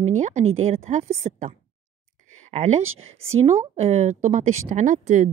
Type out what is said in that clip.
8، اني دايرتها في 6. علاش؟ Sinon الطوماطيش تاعنا.